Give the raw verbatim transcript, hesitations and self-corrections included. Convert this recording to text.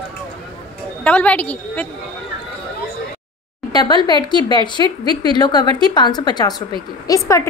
Double bed की double bed की bedsheet with pillow cover थी पाँच सौ पचास रुपए की। इस पटरी।